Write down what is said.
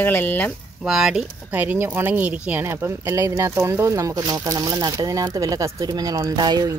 ഇലകളെല്ലാം വാടി കരിഞ്ഞ് ഉണങ്ങിയിരിക്കുകയാണ്. അപ്പം എല്ലാം ഇതിനകത്തുണ്ടോ എന്ന് നമുക്ക് നോക്കാം. നമ്മൾ നട്ടതിനകത്ത് വല്ല കസ്തൂരി മഞ്ഞൾ ഉണ്ടായോ?